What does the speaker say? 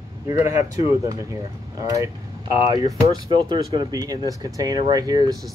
You're going to have two of them in here. All right. Your first filter is going to be in this container right here. This is